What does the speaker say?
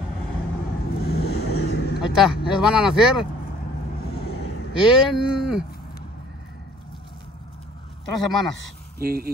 Ahí está, ellos van a nacer en 3 semanas. Y